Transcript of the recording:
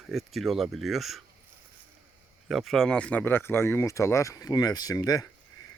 Etkili olabiliyor. Yaprağın altına bırakılan yumurtalar bu mevsimde.